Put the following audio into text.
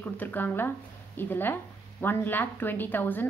கொடுத்துருக்காங்களா? இதில் 1,20,000.